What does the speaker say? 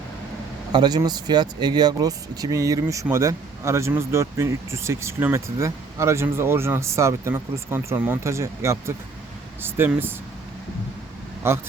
Aracımız Fiat Egea Cross 2023 model. Aracımız 4308 kilometrede. Aracımıza orijinal hız sabitleme, cruise kontrol montajı yaptık. Sistemimiz aktif.